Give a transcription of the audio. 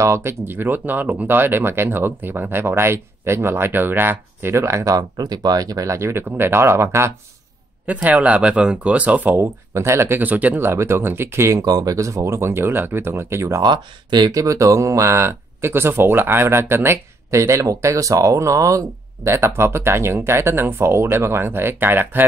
Cho cái gì virus nó đụng tới để mà cái ảnh hưởng thì bạn có thể vào đây để mà loại trừ ra thì rất là an toàn, rất tuyệt vời. Như vậy là giải quyết được cái vấn đề đó rồi bạn ha. Tiếp theo là về phần cửa sổ phụ, mình thấy là cái cửa sổ chính là biểu tượng hình cái khiên, còn về cửa sổ phụ nó vẫn giữ là cái biểu tượng là cây dù đỏ. Thì cái biểu tượng mà cái cửa sổ phụ là Avira Connect, thì đây là một cái cửa sổ nó để tập hợp tất cả những cái tính năng phụ để mà các bạn có thể cài đặt thêm.